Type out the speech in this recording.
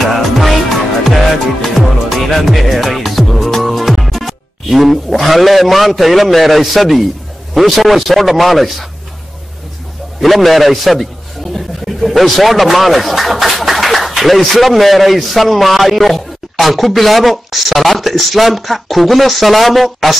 Waxaan leeyahay maanta ila meeraysadii Muuse way soo dhammaanaysaa, ila meeraysadii way soo dhammaanaysaa, la isla meeraysan maayo. Aan ku bilaabo salaanta Islaamka, kuguna salaamo.